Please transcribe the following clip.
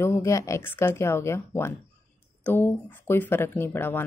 हो गया, x का क्या हो गया 1, तो कोई फ़र्क नहीं पड़ा, 1।